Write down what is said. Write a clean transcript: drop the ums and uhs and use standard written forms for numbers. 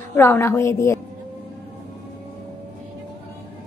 রওনা হয়ে দিয়ে।